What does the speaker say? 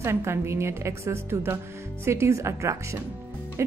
And convenient access to the city's attraction. It